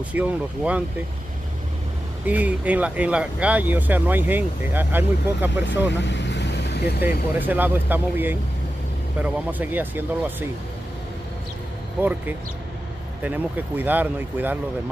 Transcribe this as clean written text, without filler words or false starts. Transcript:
Los guantes. Y en la calle, o sea, no hay gente, hay muy pocas personas que estén. Por ese lado estamos bien, pero vamos a seguir haciéndolo así, porque tenemos que cuidarnos y cuidar a los demás.